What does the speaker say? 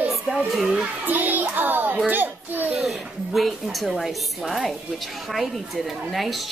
Spell do. D-O. Word. Do. Wait Until I Slide, which Heidi did a nice